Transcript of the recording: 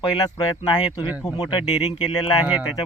पहिलाच प्रयत्न आहे. तुम्ही खूप मोठं डेअरिंग केलेलं आहे. त्याच्या.